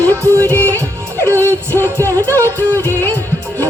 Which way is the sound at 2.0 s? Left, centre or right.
Right.